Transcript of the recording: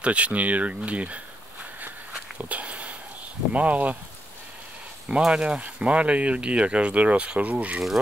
Точнее, ирги. Тут мало. Маля, маля ирги. Я каждый раз хожу,